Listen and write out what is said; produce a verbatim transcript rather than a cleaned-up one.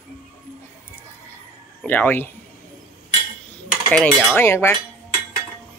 Rồi, cây này nhỏ nha các bác.